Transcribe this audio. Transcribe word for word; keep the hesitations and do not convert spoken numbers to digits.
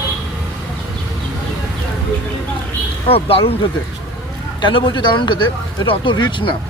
ও দারুণ খেতে। কেন বলছি দারুণ খেতে? এটা অত রিচ না।